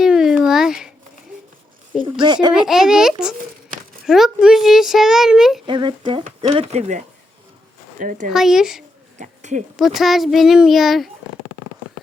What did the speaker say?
Mi var? Evet. Evet. Rock müziği sever mi? Evet de. Evet de be. Evet. Hayır. Ya, tüh. Bu tarz benim yer.